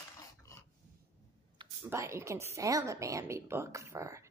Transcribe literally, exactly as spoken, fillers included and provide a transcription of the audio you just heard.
But you can sell the Bambi book for